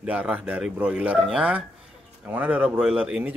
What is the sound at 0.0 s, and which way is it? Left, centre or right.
Speech, centre.